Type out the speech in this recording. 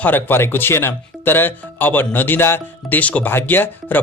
फरक परेको थिएन। तर अब नदिँदा देशको भाग्य र।